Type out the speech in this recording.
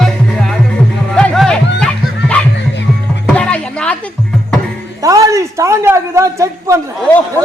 என்னடா எல்லாத்துக்கும் தாலி ஸ்ட்ராங் ஆகுதா செக் பண்றேன்.